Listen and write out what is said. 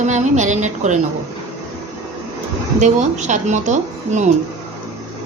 আমি ম্যারিনেট করে নেব। দেব স্বাদ মতো নুন।